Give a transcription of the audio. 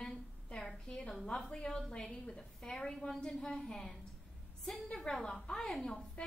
There appeared a lovely old lady with a fairy wand in her hand. "Cinderella, I am your